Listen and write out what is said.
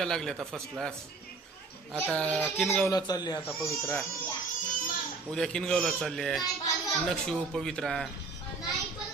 लागले आता first class. आता किनगावला चालले आता पवित्रा. उद्या किनगावला चालले आहे नक्षू, पवित्रा.